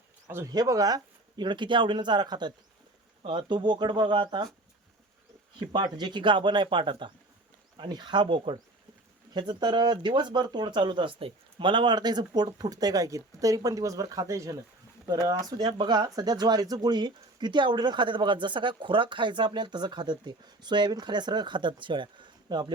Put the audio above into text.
अजून हे बघा, इकडे किती आवडीनं चारा खातात. तो बोकड बघा आता, ही पाट जे की गाभण आहे पाट आता, आणि हा बोकड, ह्याचं तर दिवसभर तोंड चालूच असतंय. मला वाटतं ह्याचं पोट फुटतंय काय की, तरी पण दिवसभर खातंय ह्यानं. तर असू द्या. बघा, सध्या ज्वारीचं गोळी किती आवडीनं खातात बघा. जसं काय खुराक खायचं आपल्याला तसं खातात ते. सोयाबीन खाल्यासारखं खातात शेळ्या आपले.